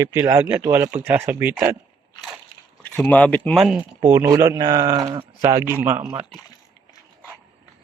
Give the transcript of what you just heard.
Safety lagi at wala pagsasabitan. Sumabit man, puno lang na saging, mga kamatik.